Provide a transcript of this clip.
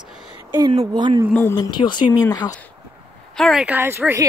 In one moment, you'll see me in the house. Alright, guys, we're here.